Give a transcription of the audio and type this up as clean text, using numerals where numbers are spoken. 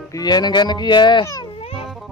Piye ning kene iki ya?